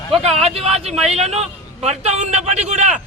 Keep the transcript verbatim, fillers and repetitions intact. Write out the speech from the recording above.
ఒక ఆదివాసీ మహిళను భర్త ఉన్నప్పటికీ కూడా.